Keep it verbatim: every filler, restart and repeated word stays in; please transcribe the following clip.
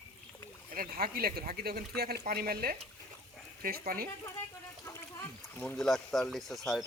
এটা ঢাকি লাগতো, ঢাকিতে ওখানে থুয়ে খালি পানি মারলে ফ্রেশ পানি। মঞ্জিল আক্তার লিখছে, স্যার।